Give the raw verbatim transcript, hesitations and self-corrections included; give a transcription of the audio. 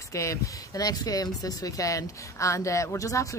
Game in X Games this weekend, and uh, we're just absolutely.